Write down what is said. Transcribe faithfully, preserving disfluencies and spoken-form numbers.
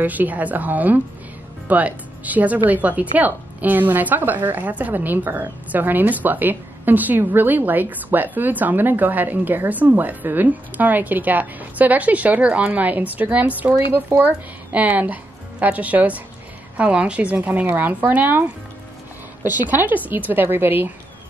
She has a home, but she has a really fluffy tail. And when I talk about her, I have to have a name for her. So her name is Fluffy, and she really likes wet food. So I'm gonna go ahead and get her some wet food. All right, kitty cat. So I've actually showed her on my Instagram story before, and that just shows how long she's been coming around for now. But she kind of just eats with everybody.